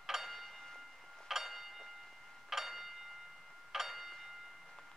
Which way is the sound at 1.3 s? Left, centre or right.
Centre.